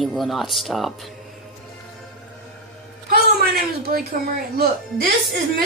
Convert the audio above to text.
He will not stop. Hello, my name is Blake Comer. Look, this is